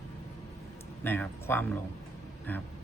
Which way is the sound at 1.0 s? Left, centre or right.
Centre.